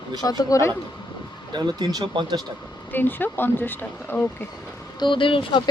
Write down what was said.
কত করে? এটা হলো 350 টাকা। 350 টাকা, ওকে। তো ওদের শপে।